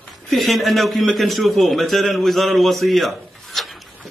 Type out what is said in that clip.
في حين انه كما كنشوفوا مثلا الوزارة الوصية.